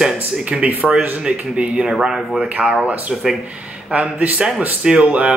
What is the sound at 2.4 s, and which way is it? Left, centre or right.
Speech, right.